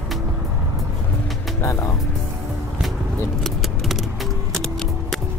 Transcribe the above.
ស្អាតល្អ។